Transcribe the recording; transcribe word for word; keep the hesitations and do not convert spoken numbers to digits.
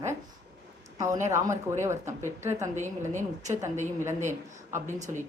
உடனே ராமருக்கு ஒரே வருத்தம், பெற்ற தந்தையும் இழந்தேன், உற்ற தந்தையும் இழந்தேன் அப்படின்னு சொல்லிட்டு.